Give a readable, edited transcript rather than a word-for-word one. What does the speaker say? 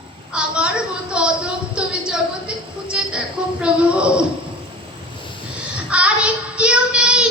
আমার মতো অধম তুমি জগতে খুঁজে দেখো প্রভু, আর একটিও নেই।